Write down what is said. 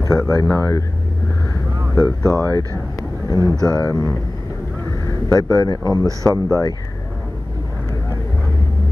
That they know that have died, and they burn it on the Sunday.